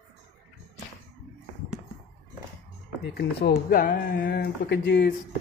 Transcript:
Dia kena seorang pekerja.